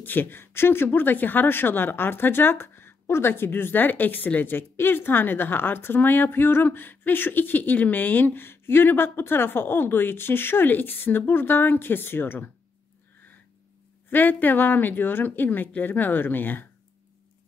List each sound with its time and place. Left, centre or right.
0.0 s speech: left
14.1 s speech: left